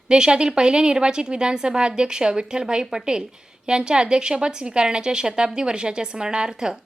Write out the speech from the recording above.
देशातील पहिले निर्वाचित विधानसभा अध्यक्ष विठ्ठलभाई पटेल यांच्या अध्यक्षपद स्वीकारण्याच्या शताब्दी वर्षाच्या स्मरणार्थ.